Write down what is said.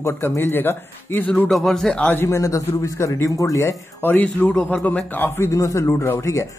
Code का मिल जाएगा। इस लूट ऑफर से आज ही मैंने 10 रुपीज का रिडीम कोड लिया है और इस लूट ऑफर को मैं काफी दिनों से लूट रहा हूँ, ठीक है।